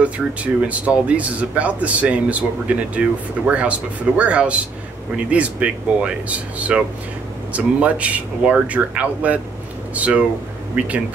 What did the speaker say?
Through to install these is about the same as what we're going to do for the warehouse, but for the warehouse we need these big boys. So it's a much larger outlet, so we can